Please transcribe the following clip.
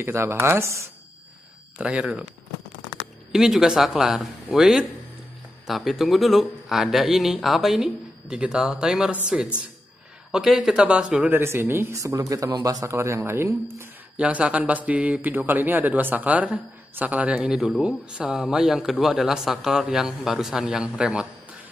Kita bahas terakhir dulu. Ini juga saklar. Wait, tapi tunggu dulu. Ada ini. Apa ini? Digital timer switch. Oke, kita bahas dulu dari sini sebelum kita membahas saklar yang lain. Yang saya akan bahas di video kali ini ada dua saklar. Saklar yang ini dulu, sama yang kedua adalah saklar yang barusan yang remote.